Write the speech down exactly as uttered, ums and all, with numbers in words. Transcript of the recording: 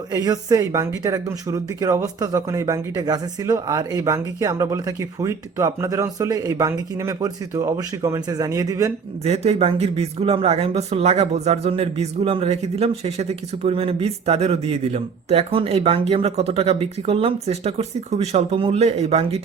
এই হচ্ছে এই বাঙ্গিটার একদম শুরুর দিকের অবস্থা, যখন এই বাঙ্গিটা গাছে ছিল। আর এই বাঙ্গিকে আমরা বলে থাকি ফুইট। তো আপনাদের অঞ্চলে এই বাঙ্গি কি নামে পরিচিত অবশ্যই কমেন্টসে জানিয়ে দিবেন। যেহেতু এই বাঙ্গির বীজগুলো আমরা আগামী বছর লাগাবো, যার জন্য এর বীজগুলো আমরা রেখে দিলাম, সেই সাথে কিছু পরিমাণে বীজ তাদেরও দিয়ে দিলাম। তো এখন এই বাঙ্গি আমরা কত টাকা বিক্রি করলাম, চেষ্টা করছি খুবই স্বল্প মূল্যে এই বাঙ্গিটি।